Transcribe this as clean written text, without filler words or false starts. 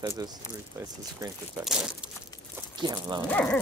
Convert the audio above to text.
I just replaced the screen protector. Get him, Lona.